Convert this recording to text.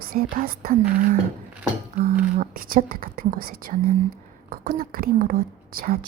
파스타나 디저트 같은 곳에 저는 코코넛 크림으로 자주.